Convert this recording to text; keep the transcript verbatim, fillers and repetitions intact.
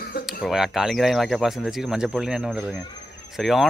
அப்புறம் காளிங்கராயன் வாய்க்கால் பாசனம் வச்சுக்கிட்டு மஞ்சள் போடலன்னு என்ன பண்ணுறதுங்க? சரியான.